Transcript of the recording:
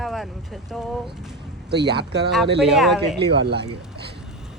આવવાનું છે તો. તો યાદ કરાવવા અને લેવામાં આપણે આવે. કેટલી વાર લાગે?